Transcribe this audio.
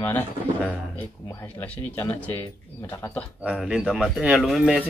Mà nè cũng hay là sẽ đi cho nó chơi mình đặt tôi. Lên tầm mà tên là luôn mẹ.